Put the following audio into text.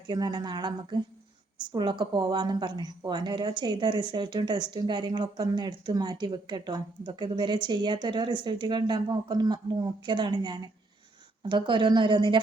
എന്ന് പറഞ്ഞാൽ നാളെ നമുക്ക് സ്കൂളിലൊക്കെ പോവാമെന്നും പറഞ്ഞ് പോകാൻ ഓരോ ചെയ്ത റിസൾട്ടും ടെസ്റ്റും കാര്യങ്ങളൊക്കെ ഒന്ന് എടുത്ത് മാറ്റി വെക്കട്ടോ. ഇതൊക്കെ ഇതുവരെ ചെയ്യാത്ത ഓരോ റിസൾട്ടുകൾ ഉണ്ടാകുമ്പോൾ ഒക്കെ ഒന്ന് നോക്കിയതാണ് ഞാൻ. അതൊക്കെ ഓരോന്നോരോന്നിന്റെ.